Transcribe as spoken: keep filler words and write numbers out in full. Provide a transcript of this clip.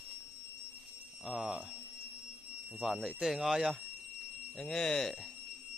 Ah van nei te ngai a enge.